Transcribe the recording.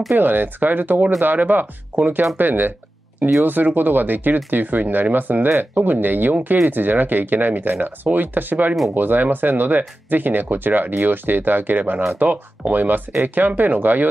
ペーンがね、使えるところであれば、このキャンペーンね、利用することができるっていう風になりますんで、特にね、イオン系列じゃなきゃいけないみたいな、そういった縛りもございませんので、ぜひね、こちら利用していただければなと思います。キャンペーンの概要。